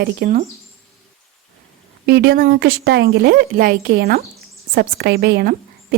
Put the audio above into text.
വിചാരിക്കുന്നു. വീഡിയോ നിങ്ങൾക്ക് ഇഷ്ടമായെങ്കിൽ ലൈക്ക് ചെയ്യണം, സബ്സ്ക്രൈബ് ചെയ്യണം.